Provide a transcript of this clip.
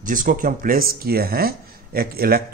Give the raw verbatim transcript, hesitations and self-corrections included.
जिसको कि हम प्लेस किए हैं एक इलेक्ट्रॉन।